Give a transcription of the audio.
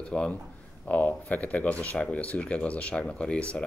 Van a fekete gazdaság vagy a szürke gazdaságnak a része.